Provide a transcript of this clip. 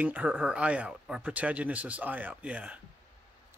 Her eye out, our protagonist's eye out. Yeah.